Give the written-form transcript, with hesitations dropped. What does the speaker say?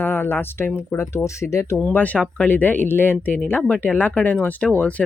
Last time ಕೂಡ ತೋರಿಸಿದ್ದೆ. ತುಂಬ ಶಾಪ್ಗಳಿದೆ, ಇಲ್ಲೇ ಅಂತೇನಿಲ್ಲ, ಬಟ್ ಎಲ್ಲ ಕಡೆನೂ ಅಷ್ಟೇ ಹೋಲ್ಸೇಲ್.